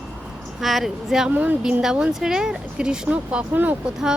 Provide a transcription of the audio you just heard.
আর যেমন বৃন্দাবন ছেড়ে কৃষ্ণ কখনো কোথাও।